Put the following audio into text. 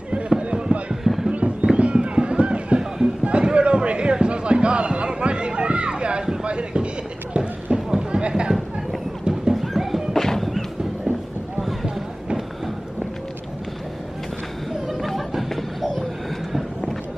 I threw it over here because I was like, God, I don't mind hitting one of you guys, but if I hit a kid, I'm gonna feel bad.